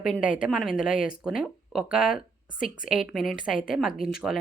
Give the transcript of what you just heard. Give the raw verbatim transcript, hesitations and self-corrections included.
పిండి అయితే మనం ఇందులో వేసుకుని ఒక six eight minutes అయితే మగ్గించుకోవాలి.